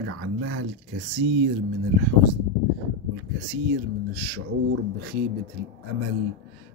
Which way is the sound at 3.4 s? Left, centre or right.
Right.